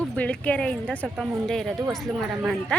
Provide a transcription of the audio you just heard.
ಬಿಳಿಕೆರೆಯಿಂದ ಸ್ವಲ್ಪ ಮುಂದೆ ಇರೋದು ಹೊಸ್ಲು ಮಾರಮ್ಮ ಅಂತ.